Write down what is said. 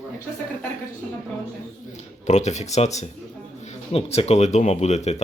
Якщо секретар каже, що напроти. Проти фіксації? Ну, це коли вдома будете.